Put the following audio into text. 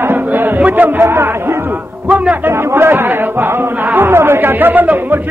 Mutan gwamna Ahidjo, gwamna ɗan Ibrahim, gwamna mai kaka Mallam Umar.